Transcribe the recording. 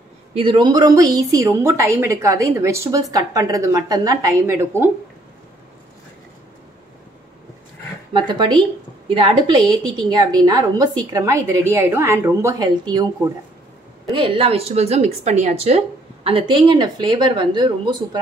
இது ரொம்ப ரொம்ப ஈஸி, ரொம்ப டைம் எடுக்காது. இந்த வெஜிடபிள்ஸ் கட் பண்ணுறது மட்டும்தான் டைம் எடுக்கும். மற்றபடி இதை அடுப்பில் ஏற்றிட்டீங்க அப்படின்னா ரொம்ப சீக்கிரமாக இது ரெடி ஆகிடும். அண்ட் ரொம்ப ஹெல்த்தியும் கூட. எல்லா வெஜிடபிள்ஸும் மிக்ஸ் பண்ணியாச்சு. அந்த தேங்காய் எண்ணெய் ஃப்ளேவர் வந்து ரொம்ப சூப்பராக.